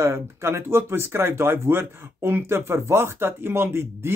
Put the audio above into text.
Kan dit ook beskryf, daai woord, om te verwag dat iemand die